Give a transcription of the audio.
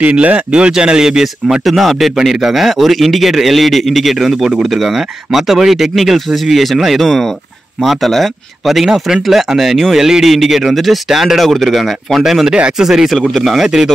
15ல் dual channel ABS மட்டும்தான் update பண்ணியிருக்காங்க. ஒரு indicator, LED indicator வந்து போட்டு கொடுத்துருக்காங்க. மற்றபடி டெக்னிக்கல் ஸ்பெசிஃபிகேஷன்லாம் எதுவும் மாற்றலை. பார்த்தீங்கன்னா ஃப்ரண்ட்டில் அந்த new LED indicator வந்துட்டு ஸ்டாண்டர்டாக கொடுத்துருக்காங்க. போன டைம் வந்துட்டு அக்சசரிஸில் கொடுத்துருந்தாங்க. 3.